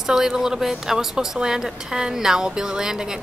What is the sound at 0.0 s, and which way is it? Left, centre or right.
Speech, centre.